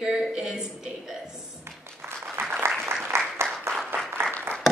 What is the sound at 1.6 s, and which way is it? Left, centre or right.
Music, right.